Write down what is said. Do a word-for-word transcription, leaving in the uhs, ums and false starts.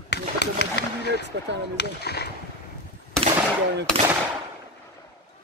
Il a fait au moins dix millimètres ce matin à la maison.